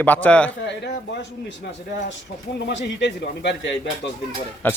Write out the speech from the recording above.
বাচ্চা এটা বয়স 19 মাস, এটা 15 মাসে হিটে ছিল, আমি বাড়িতে আইবার 10 দিন পরে। আচ্ছা।